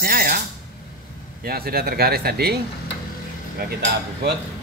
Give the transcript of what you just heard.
Ya, yang sudah tergaris tadi, coba kita bubut.